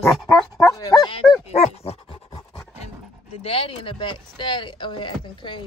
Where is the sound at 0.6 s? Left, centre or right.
Centre.